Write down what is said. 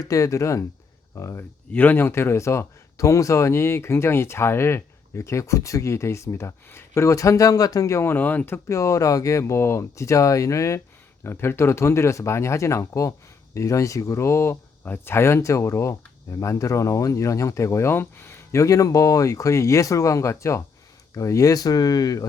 때들은 이런 형태로 해서 동선이 굉장히 잘 이렇게 구축이 되어 있습니다. 그리고 천장 같은 경우는 특별하게 뭐 디자인을 별도로 돈 들여서 많이 하진 않고 이런 식으로 자연적으로 만들어 놓은 이런 형태고요. 여기는 뭐 거의 예술관 같죠? 예술.